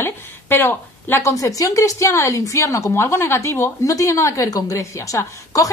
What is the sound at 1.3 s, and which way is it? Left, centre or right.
A woman's voice, left.